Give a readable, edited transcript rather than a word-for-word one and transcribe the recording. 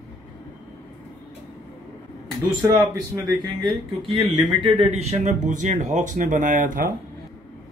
दूसरा आप इसमें देखेंगे, क्योंकि ये लिमिटेड एडिशन में बूजी एंड हॉक्स ने बनाया था।